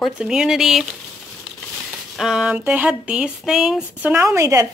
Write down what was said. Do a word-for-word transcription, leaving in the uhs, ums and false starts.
Ports Immunity. Um, they had these things. So not only did